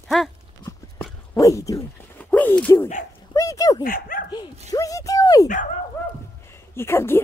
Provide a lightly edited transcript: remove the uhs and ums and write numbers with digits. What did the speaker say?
Huh? What are you doing? What are you doing? What are you doing? What are you doing? You come get